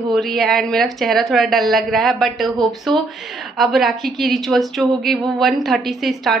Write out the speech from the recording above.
हो रही है एंड मेरा चेहरा थोड़ा डल लग रहा है, but hope so अब राखी की रिचुअल्स जो होगी वो 1:30 से स्टार्ट।